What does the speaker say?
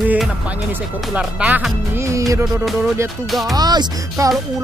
Nampaknya ini seekor ular dahan nih. Do, dia tuh guys. Kalau ular